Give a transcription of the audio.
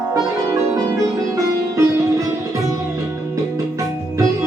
(no speech)